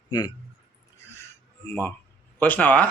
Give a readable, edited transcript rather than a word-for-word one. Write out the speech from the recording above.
అమ్మా, కోసినావా?